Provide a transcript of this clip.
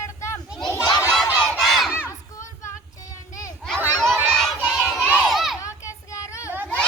పెడతాం. స్కూల్ బాగు చేయండి. లోకేష్ గారు.